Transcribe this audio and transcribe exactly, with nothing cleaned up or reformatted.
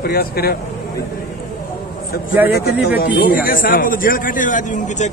प्रयास करे। क्या एकली बेटी थी? साहब तो जेल काटे आदमी उनकी।